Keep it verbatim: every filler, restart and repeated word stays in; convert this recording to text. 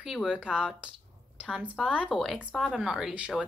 Pre-workout times five or X five. I'm not really sure what